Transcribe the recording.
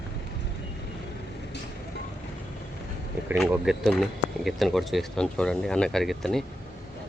ఇక్కడ ఇంకో గిత్త ఉంది, గిత్తను కూడా చూపిస్తాను చూడండి, అన్నగారి గిత్తని.